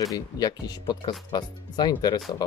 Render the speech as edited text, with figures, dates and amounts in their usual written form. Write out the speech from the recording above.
Jeżeli jakiś podcast Was zainteresował.